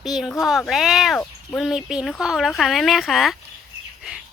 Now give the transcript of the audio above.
ปีนคอกแล้ว บุญมีปีนคอกแล้วค่ะแม่แม่ๆคะ